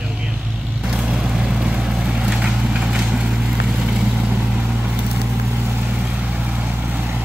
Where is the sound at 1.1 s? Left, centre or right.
Centre.